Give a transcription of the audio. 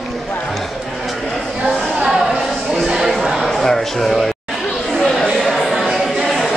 Actually, like.